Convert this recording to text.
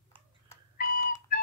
(no speech)